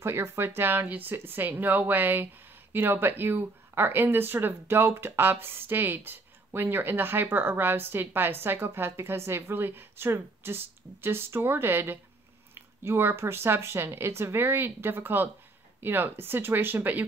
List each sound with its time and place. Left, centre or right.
0.0 s speech: right